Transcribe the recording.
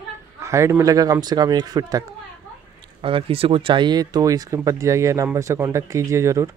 Height मिलेगा कम से कम 1 feet तक। अगर किसी को चाहिए तो स्क्रीन पर दिया गया नंबर से कांटेक्ट कीजिए ज़रूर।